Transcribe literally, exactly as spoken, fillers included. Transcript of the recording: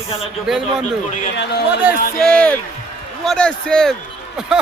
Belmondo, what a save, what a save!